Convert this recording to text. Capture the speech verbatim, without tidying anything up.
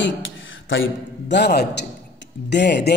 طيب درج دا.